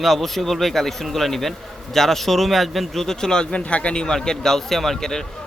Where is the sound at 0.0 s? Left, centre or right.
Centre; by 3.6 s left.